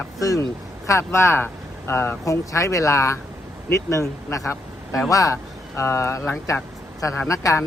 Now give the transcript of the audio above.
ซึ่งคาดว่า คงใช้เวลา นิดนึงนะครับ แต่ว่า หลังจากสถานการณ์